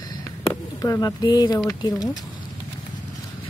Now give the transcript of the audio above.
இப்போ நம்ம அப்படியே இதை ஒட்டிடுவோம்.